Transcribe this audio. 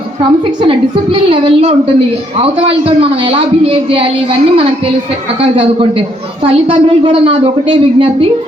క్రమశిక్షణ డిసిప్లిన్ లెవెల్లో ఉంటుంది. అవతల వాళ్ళతో మనం ఎలా బిహేవ్ చేయాలి, ఇవన్నీ మనకు తెలుస్తాయి చక్కగా చదువుకుంటే. తల్లిదండ్రులు కూడా నాది ఒకటే విజ్ఞప్తి.